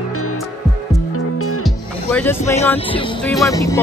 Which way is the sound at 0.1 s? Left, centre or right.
Left.